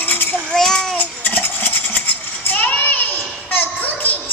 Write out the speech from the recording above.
Hey, a cookie.